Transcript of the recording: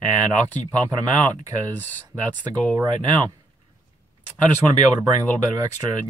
And I'll keep pumping them out because that's the goal right now. I just want to be able to bring a little bit of extra,